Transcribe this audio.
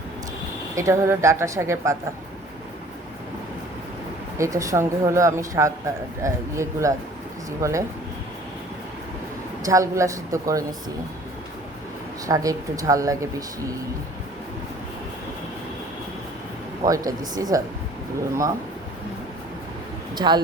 এটা হলো ডাঁটা শাকের পাতা। এটার সঙ্গে হলো আমি শাক ইয়েগুলা কি বলে ঝালগুলা সিদ্ধ করে নিছি। শাকে একটু ঝাল লাগে বেশি। কয়টা দিছি ঝাল মা? ঝাল।